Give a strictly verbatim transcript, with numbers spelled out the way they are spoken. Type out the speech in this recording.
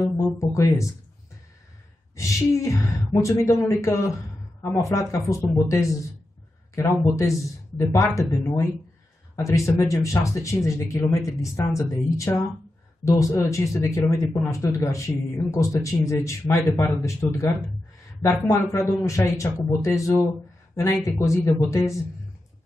Mă pocăiesc. Și mulțumim Domnului că am aflat că a fost un botez, că era un botez departe de noi, a trebuit să mergem șase sute cincizeci de kilometri distanță de aici, două sute, cinci sute de kilometri până la Stuttgart și încă o sută cincizeci mai departe de Stuttgart. Dar cum a lucrat Domnul și aici cu botezul, înainte cu o zi de botez,